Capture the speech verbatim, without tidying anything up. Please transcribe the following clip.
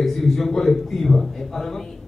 Exhibición colectiva. Es para mí.